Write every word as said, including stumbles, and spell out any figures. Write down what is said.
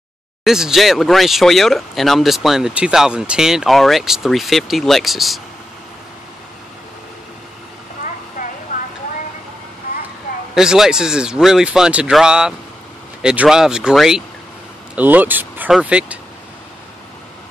This is Jay at LaGrange Toyota, and I'm displaying the two thousand ten R X three fifty Lexus. This Lexus is really fun to drive. It drives great. It looks perfect.